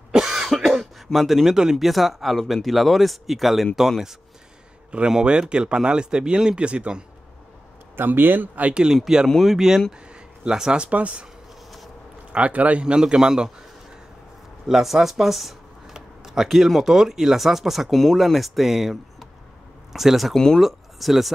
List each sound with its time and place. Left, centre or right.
0.1 s cough: centre
0.6 s speech: centre
5.2 s speech: centre
7.9 s speech: right
8.7 s a man's voice: centre
10.0 s a sound: centre
10.9 s speech: right
12.3 s speech: right
12.8 s a man's voice: centre
14.7 s speech: centre
20.3 s speech: centre
20.6 s speech: centre